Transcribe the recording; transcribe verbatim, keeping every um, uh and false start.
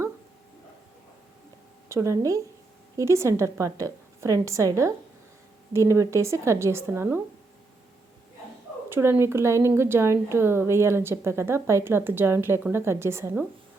చూడండి, ఇది centre part front side. దీన్ని పెట్టేసి కట్ చేస్తున్నాను. చూడండి, మీకు లైనింగ్ జాయింట్ వేయాలని చెప్పా కదా, పై క్లాత్ జాయింట్ లేకుండా కట్ చేశాను.